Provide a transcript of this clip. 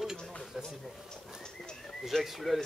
Là, c'est bon. Déjà que celui-là,